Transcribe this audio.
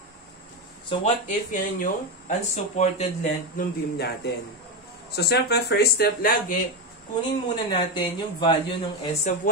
So, what if yan yung unsupported length ng beam natin? So, siyempre, first step lagi, kunin muna natin yung value ng S sub